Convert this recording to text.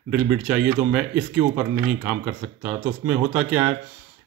Drill bit चाहिए, तो मैं इसके ऊपर नहीं काम कर सकता। तो उसमें होता क्या है,